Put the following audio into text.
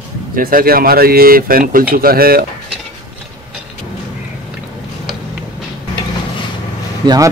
जैसा कि हमारा ये फ़ैन खुल चुका है, यहाँ।